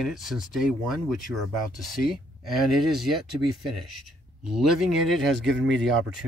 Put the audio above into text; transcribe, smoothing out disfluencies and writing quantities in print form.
In it since day one, which you are about to see, and it is yet to be finished. Living in it has given me the opportunity.